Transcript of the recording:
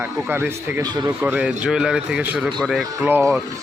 Cookeries থেকে শুরু করে জুয়েলারি থেকে শুরু করে ক্লথ।